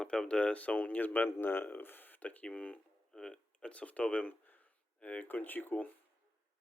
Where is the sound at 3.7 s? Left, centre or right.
Left.